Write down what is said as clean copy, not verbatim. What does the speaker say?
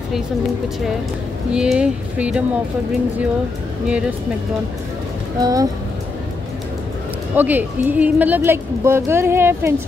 Free something कुछ है ये। Freedom offer brings your nearest McDonald. Okay, ये मतलब लाइक बर्गर है, फ्रेंच।